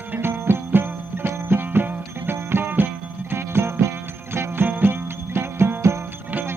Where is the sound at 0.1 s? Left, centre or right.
Right.